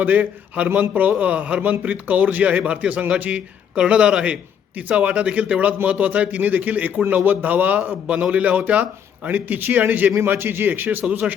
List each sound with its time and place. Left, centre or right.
0.0 s a man's voice: right
10.2 s a man's voice: right